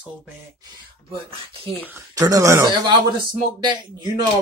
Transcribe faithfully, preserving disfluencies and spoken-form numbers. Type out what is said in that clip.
So bad, but I can't. Turn that light off. If I would have smoked that, you know.